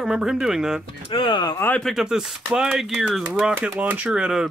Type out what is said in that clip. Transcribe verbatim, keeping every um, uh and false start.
Remember him doing that. Uh, I picked up this Spy Gears rocket launcher at a